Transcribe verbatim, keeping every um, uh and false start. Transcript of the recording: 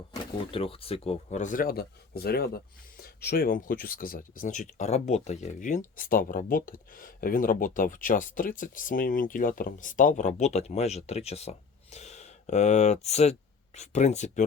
Около трьох циклів розряда, заряда. Що я вам хочу сказати? Значить, работає він, став работать. Він работав час тридцять з моїм вентилятором, став работать майже три часа. Е, Це, в принципі,